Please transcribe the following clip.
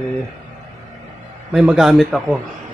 May magamit ako.